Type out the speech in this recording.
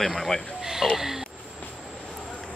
My wife. Oh.